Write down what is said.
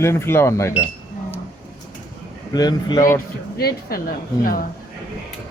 Plane flower না এটা? Plain flower. Red flower.